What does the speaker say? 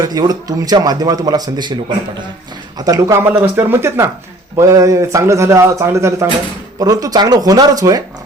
एवढं तुमच्या माध्यमातून मला संदेश हे लोकांना पाठवायचा. आता लोक आम्हाला रस्त्यावर म्हणतात ना, चांगलं झालं, चांगलं झालं, चांगलं, परंतु चांगलं होणारच होय.